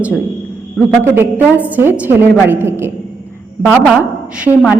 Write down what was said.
রূপাকে দেখতে আসছে ছেলের বাড়ি থেকে। বাবা সে মানে।